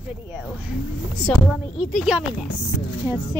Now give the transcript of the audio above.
Video. So let me eat the yumminess. Let's see.